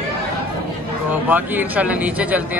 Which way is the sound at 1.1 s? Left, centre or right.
Centre.